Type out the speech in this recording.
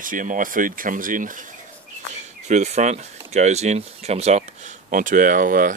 SEMI feed comes in through the front, goes in, comes up onto our